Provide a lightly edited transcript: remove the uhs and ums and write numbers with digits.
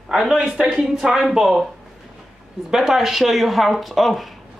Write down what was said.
I know it's taking time, but it's better I show you how to. Oh.